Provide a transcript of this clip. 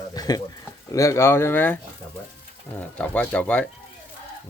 เลือกเอาใช่ไหม จับไว้ จับไว้จับไว้